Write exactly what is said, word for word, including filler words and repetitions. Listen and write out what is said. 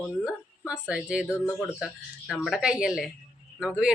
ഒന്ന് മസാജ് ചെയ്തൊന്ന് കൊടുക്കുക. നമ്മുടെ കൈയല്ലേ, നമുക്ക്.